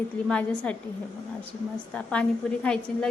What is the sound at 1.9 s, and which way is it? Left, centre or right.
A woman's voice, centre.